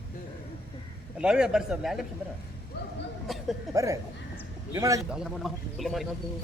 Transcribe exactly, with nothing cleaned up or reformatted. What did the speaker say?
ರವಿ ಬರ್ರಿ ಸರ್, ಎರಡು ನಿಮಿಷ ಬರ್ರಿ ಬರ್ರಿ. ವಿಮಾನ.